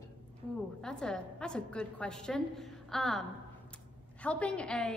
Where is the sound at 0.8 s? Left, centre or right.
Centre.